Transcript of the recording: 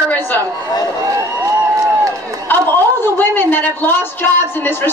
Terrorism. Of all the women that have lost jobs in this